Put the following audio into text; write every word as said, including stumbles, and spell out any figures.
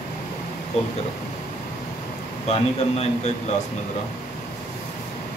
खोल के रखो, पानी करना इनका एक गिलास में ज़रा।